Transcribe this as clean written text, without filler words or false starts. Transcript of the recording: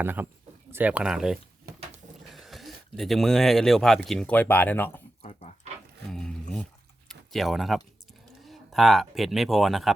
นะครับแซ่บขนาดเลย เดี๋ยวจะมือให้เร็วพาไปกินก้อยปลาได้เนาะ ก้อยปลา แจ่วนะครับ ถ้าเผ็ดไม่พอนะครับ